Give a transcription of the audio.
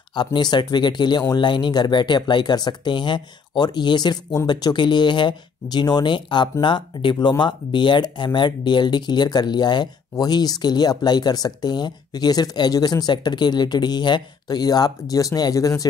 अपने सर्टिफिकेट के लिए ऑनलाइन ही घर बैठे अप्लाई कर सकते हैं। और ये सिर्फ उन बच्चों के लिए है जिन्होंने अपना diploma, BEd, MEd, DLD clear कर लिया है, वही इसके लिए अप्लाई कर सकते हैं, क्योंकि ये सिर्फ एजुकेशन सेक्टर के रिलेटेड ही है। तो आप जिसने एजुकेशन